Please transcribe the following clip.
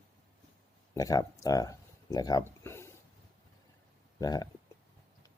นะครับ นะครับ นะฮะ